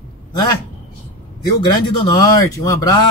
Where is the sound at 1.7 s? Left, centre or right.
Centre.